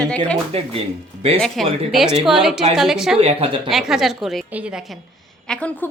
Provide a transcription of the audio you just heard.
পিঙ্কের মধ্যে green, best কোয়ালিটির। বেস্ট কোয়ালিটির কালেকশন। 1000 টাকা। 1000 করে। এই যে দেখেন, এখন খুব।